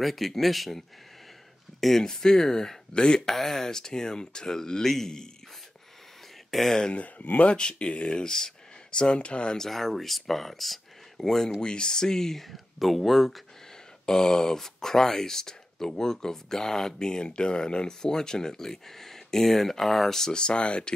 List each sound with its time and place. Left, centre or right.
0.0 s speech: centre
2.0 s speech: centre
2.9 s speech: left
3.2 s speech: centre
6.5 s speech: centre
7.0 s speech: left
7.5 s speech: left
8.2 s a sound: centre
9.0 s speech: left
9.6 s speech: centre
14.0 s speech: centre
20.3 s speech: left